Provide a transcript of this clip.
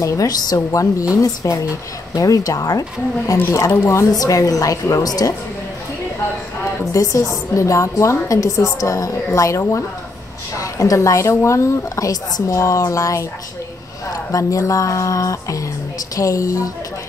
Flavors. So one bean is very, very dark and the other one is very light roasted. This is the dark one and this is the lighter one. And the lighter one tastes more like vanilla and cake.